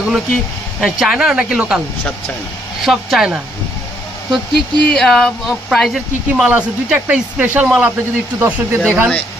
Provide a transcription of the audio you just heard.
এগুলো কি চায়না নাকি লোকাল? সব চায়না। সব চায়না। তো কি কি প্রাইজের কি কি মাল আছে? দুইটা একটা স্পেশাল মাল আপনি যদি একটু দর্শকদের দেখান।